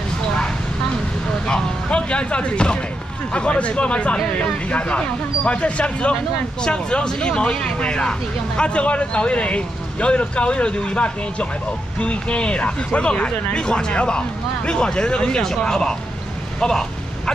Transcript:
直播，帮我们直播。我今日炸这种的，啊，看要试看觅炸袂你看啊，反正箱子拢是一模一样的啦。啊，这我咧搞彼个，有彼个搞彼个鱿鱼肉羹酱的无？鱿鱼羹的啦。我讲来，你看一下好无？你看一下这个继续好无？好无？啊。